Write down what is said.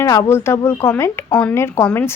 Abol Tabol comment, অন্যের comment.